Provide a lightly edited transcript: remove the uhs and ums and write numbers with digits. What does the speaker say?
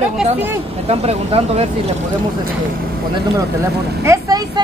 Me están preguntando a ver si le podemos poner el número de teléfono. Es 6.